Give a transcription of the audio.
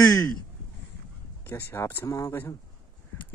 क्या सांप छे माँ कसम।